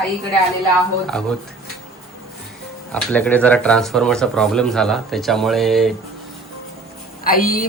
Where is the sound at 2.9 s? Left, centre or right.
Centre.